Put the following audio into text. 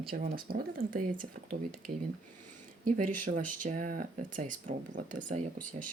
Червона смородина, здається, фруктовий такий він. І вирішила ще цей спробувати. Це якось я ще.